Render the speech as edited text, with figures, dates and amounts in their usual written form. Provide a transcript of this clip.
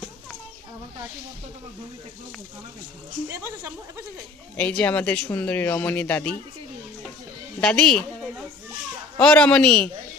এই যে আমাদের সুন্দরী রমণী দাদি। দাদি, ও রমণী।